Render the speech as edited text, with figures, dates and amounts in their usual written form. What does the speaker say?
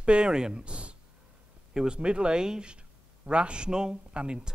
Experience. He was middle-aged, rational and